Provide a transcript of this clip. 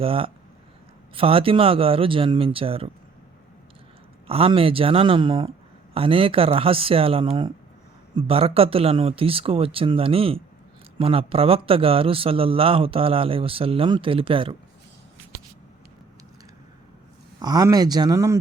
ఫాతిమా గారు జన్మించారు. ఆమె జననము అనేక రహస్యాలను, బరకతులను తీసుకువచ్చిందని మన ప్రవక్త గారు సల్లల్లాహు తాలా అలైహి వసల్లం తెలిపారు. ఆమె జననం.